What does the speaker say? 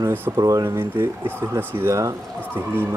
Esto probablemente, esto es la ciudad, esto es Lima.